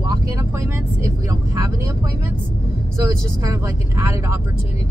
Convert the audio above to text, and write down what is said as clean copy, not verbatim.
Walk-in appointments if we don't have any appointments. So it's just kind of like an added opportunity.